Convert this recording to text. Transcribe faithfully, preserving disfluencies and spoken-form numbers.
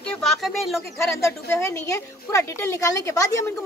के वाकई में इन लोगों के घर अंदर डूबे हुए नहीं है, पूरा डिटेल निकालने के बाद ही हम इनको।